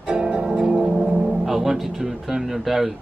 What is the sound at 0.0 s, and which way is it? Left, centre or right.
Music, right.